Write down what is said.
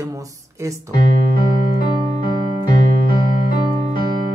Hacemos esto.